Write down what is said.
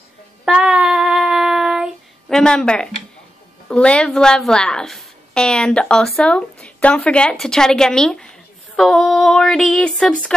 Bye! Remember, live, love, laugh. And also, don't forget to try to get me 40 subscribers.